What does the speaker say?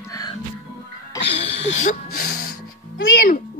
وين؟